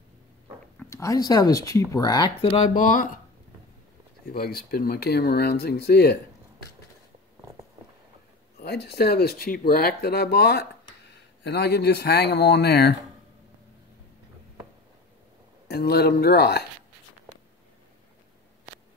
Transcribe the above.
I just have this cheap rack that I bought. See if I can spin my camera around so you can see it. I just have this cheap rack that I bought, and I can just hang them on there and let them dry.